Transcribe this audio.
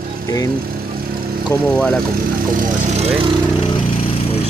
En cómo va la comuna, cómo va Siloé. Hoy.